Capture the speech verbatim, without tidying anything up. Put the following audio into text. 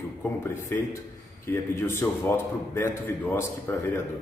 Como prefeito, queria pedir o seu voto para o Beto Vidoski para vereador.